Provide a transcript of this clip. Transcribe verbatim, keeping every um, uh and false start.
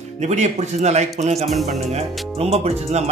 இந்த வீடியோ பிடிச்சிருந்தா லைக் பண்ணுங்கள், கமெண்ட் பண்ணுங்கள். ரொம்ப பிடிச்சிருந்தா.